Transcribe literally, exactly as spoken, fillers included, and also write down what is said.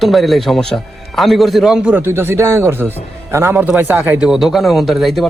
বাইরে লাগে সমস্যা। আমি করছি রংপুরে, তুই তো চিটাগাং করছিস। এখন আমার তো ভাই চা খাইতে হবো, দোকানে অন্তরে যাইতে।